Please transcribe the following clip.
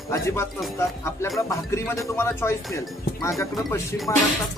अजिबात नसतात. आपल्याकडं भाकरीमध्ये तुम्हाला चॉईस मिळेल. माझ्याकडं पश्चिम महाराष्ट्रात.